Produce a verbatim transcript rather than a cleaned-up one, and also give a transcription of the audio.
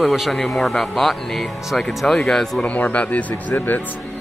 I wish I knew more about botany so I could tell you guys a little more about these exhibits.